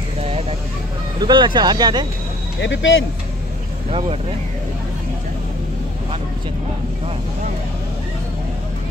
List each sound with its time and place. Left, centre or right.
0.2 s vehicle: right
1.2 s speech: centre
2.6 s speech: left